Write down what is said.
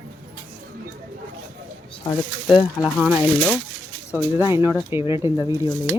So அடுத்து அழகான yellow. So இதுதான் என்னோடய ஃபேவரட் இந்த வீடியோலேயே.